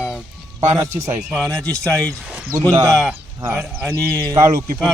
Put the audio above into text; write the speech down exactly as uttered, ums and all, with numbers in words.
पानाची साईज. पानाची साईज, बुंदा, बुंदा हा. आणि काळोखी.